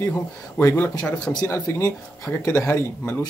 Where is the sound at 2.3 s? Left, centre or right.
Centre.